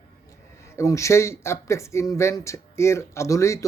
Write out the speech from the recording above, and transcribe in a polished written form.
এবং সেই অ্যাপটেক্স ইনভেন্ট এর আদলেই।